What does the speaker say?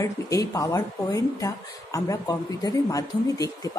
এই পাওয়ার পয়েন্টটা আমরা কম্পিউটারের মাধ্যমে দেখতে।